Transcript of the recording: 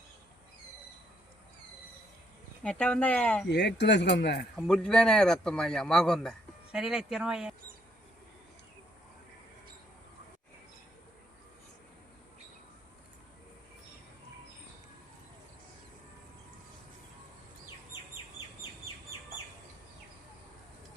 ఎట్టా ఉందయ్యా? ఏ క్లాస్గా ఉందా? అమృతమైన రక్తమయ్యా మాకుందా? సరేలే, తినవయ్యా.